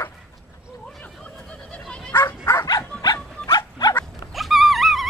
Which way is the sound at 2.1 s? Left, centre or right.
Left.